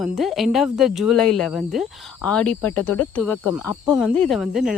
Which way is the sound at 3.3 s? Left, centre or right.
Left.